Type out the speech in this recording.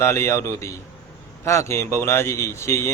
သားလေးယောက်တို့သည် ဖခင်ပုဏ္ဏားကြီး၏ခြေရင်း။